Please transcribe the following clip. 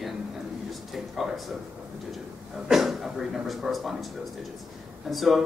And you just take products of the digit, of Apéry numbers corresponding to those digits. And so